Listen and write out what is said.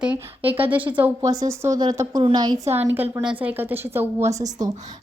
ते एकादशीचा उपवास असतो, तर आता पूर्णाईचा आणि कल्पनाचा एकादशीचा उपवास असतो.